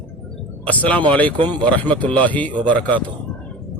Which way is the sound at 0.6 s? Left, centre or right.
Left.